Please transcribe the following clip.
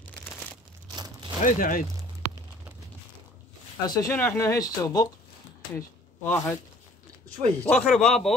عيد عيد. هسه شنو إحنا هيك نسوي؟ بق هيك واحد شوي. واخر بابا.